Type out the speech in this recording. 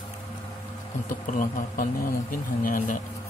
Untuk perlengkapannya mungkin hanya ada.